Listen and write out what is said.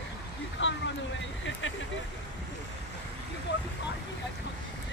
You can't run away. You go to party, I come.